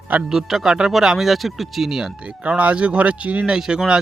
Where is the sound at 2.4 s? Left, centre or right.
Right.